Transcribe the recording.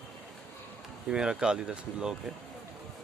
ये मेरा काली दर्शन ब्लॉग है।